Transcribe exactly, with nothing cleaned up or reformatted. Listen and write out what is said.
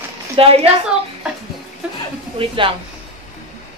Daya. Dasok. Wait lang.